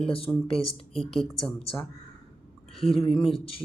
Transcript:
लसूण पेस्ट 1-1 चमचा, हिरवी मिरची.